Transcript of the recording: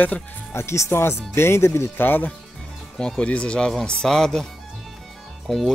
Aqui estão as bem debilitadas, com a coriza já avançada, com o